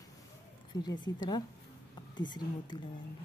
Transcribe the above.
फिर इसी तरह अब तीसरी मोती लगाएंगे।